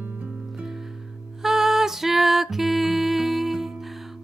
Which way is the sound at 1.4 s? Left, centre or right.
Centre.